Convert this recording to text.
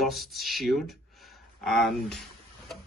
Dust shield and.